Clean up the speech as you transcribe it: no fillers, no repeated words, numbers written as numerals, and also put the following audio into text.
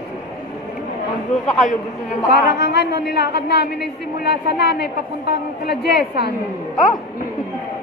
Ang gusto kayo, gusto niya Parang ang ano, nilakad namin ay simula sa nanay papuntang kila Jessan. Oh!